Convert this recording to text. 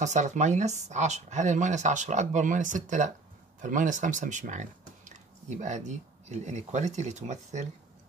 صارت minus 10. هل ال minus 10 أكبر minus 6؟ لا، فال minus 5 مش معانا. يبقى دي ال inequality اللي تمثل.